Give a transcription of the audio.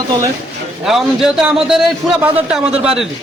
তোলে। এখন যেহেতু আমাদের এই পুরো বাজারটা আমাদের বাড়ির।